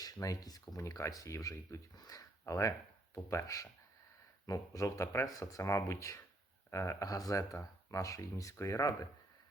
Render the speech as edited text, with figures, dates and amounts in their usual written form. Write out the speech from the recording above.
На якісь комунікації вже йдуть. Але, по-перше, ну, жовта преса — це, мабуть, газета нашої міської ради.